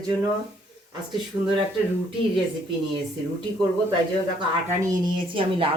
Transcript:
জন্য আজকে সুন্দর একটা রুটির রেসিপি নিয়ে এসেছি। রুটি করব, তাই জন্য দেখো আটা নিয়ে নিয়েছি আমি লাল।